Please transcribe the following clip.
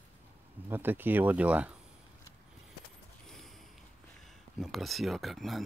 Вот такие вот дела. Ну, красиво как.